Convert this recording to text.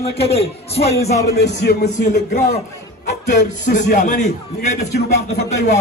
Kébé, soyez-en remerciés, monsieur le grand acteur social. Mani. Li ngay def ci lu baax dafa doy waar.